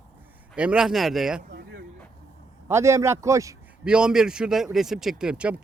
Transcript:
Emrah nerede ya? Hadi Emrah koş. Bir 11 şurada resim çektirelim. Çabuk.